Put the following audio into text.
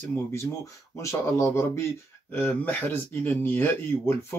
يسموه باسمه، وان شاء الله بربي محرز إلى النهائي والفوز.